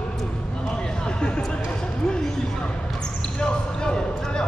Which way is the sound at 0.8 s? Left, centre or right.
Centre.